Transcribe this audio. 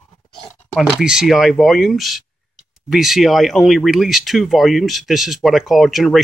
on the VCI volumes. VCI only released two volumes. This is what I call Generation.